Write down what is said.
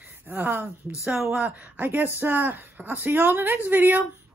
So I guess I'll see y'all in the next video.